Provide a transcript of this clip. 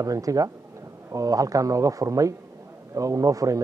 Developmentiga oo halkaan nooga furmay oo uu noo furay.